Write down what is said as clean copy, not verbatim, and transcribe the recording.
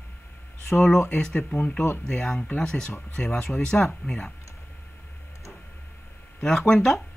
Solo este punto de ancla se va a suavizar. Mira. ¿Te das cuenta?